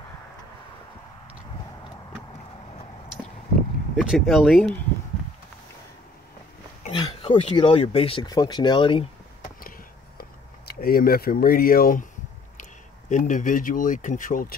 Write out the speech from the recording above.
It's an LE. Of course, you get all your basic functionality. AM, FM radio, individually controlled.